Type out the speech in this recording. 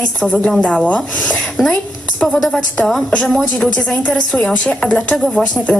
Wyglądało. No i spowodować to, że młodzi ludzie zainteresują się, a dlaczego właśnie ten